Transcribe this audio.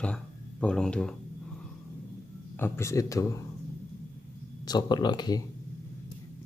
Udah bolong tuh. Habis itu copot lagi.